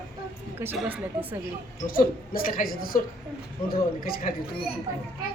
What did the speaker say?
कशी बसल्या ते सगळी. सोड, नसलं खायचं तर सोड. उंदरावानी कशी खाते तू?